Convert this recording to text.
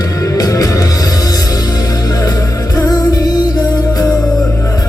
순간마다 네가 떠올라.